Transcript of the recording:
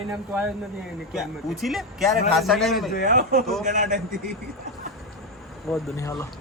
તો આવ્યો જ નથી. પૂછી લે ક્યારે ખાસા ટાઈમ. તો ઘણા ટાઈમથી. વાંધો નહીં, હાલો.